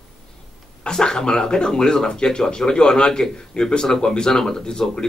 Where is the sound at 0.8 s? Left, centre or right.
Centre.